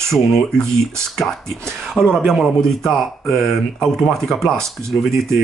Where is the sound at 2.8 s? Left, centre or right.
Centre.